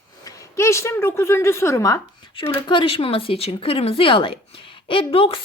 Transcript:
Geçtim 9. soruma. Şöyle karışmaması için kırmızıyı alayım.